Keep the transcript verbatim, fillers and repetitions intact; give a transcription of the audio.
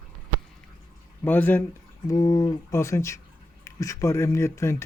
Bazen bu basınç üç bar emniyet venti.